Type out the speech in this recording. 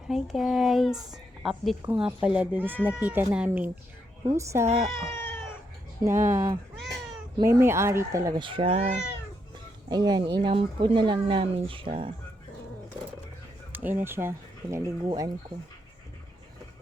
Hi guys! Update ko nga pala dun sa nakita naming pusa na may may-ari talaga siya. Ayan, inampun na lang namin siya. Ayan na siya, pinaliguan ko.